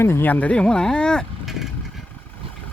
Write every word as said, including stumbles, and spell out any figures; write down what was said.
มันเหียนแต่ที่หัวหน้า